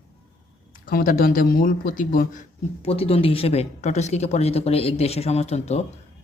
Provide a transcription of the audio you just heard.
ক্ষমতার দ্বন্দ্বে মূল প্রতিদ্বন্দ্বী হিসেবে ট্রটস্কিকে পরাজিত করে এক দেশে সমাজতন্ত্র।